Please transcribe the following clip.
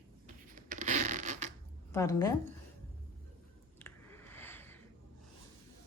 பாருங்கள்.